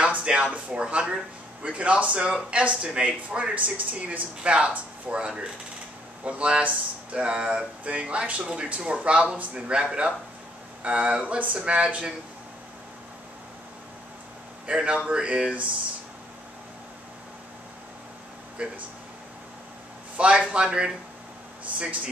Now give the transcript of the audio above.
Rounds down to 400. We could also estimate 416 is about 400. One last thing. Well, actually, we'll do two more problems and then wrap it up. Let's imagine our number is, goodness, 560.